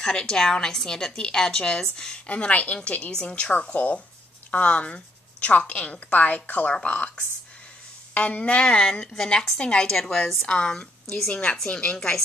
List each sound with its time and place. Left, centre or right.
0.0 s a woman's voice: centre
2.2 s a woman's voice: left
8.1 s a woman's voice: left
9.1 s a woman's voice: centre
9.6 s a woman's voice: centre